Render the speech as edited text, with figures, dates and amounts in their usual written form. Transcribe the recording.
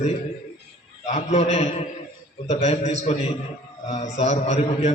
దాంట్లోనే కొంత టైం తీసుకొని సార్ మరి ముఖ్యంగా.